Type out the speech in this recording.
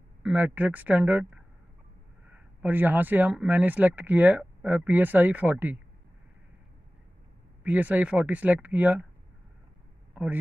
Matric standard, और यहाँ से मैंने सेलेक्ट किया है PSI 40, PSI 40 select किया और।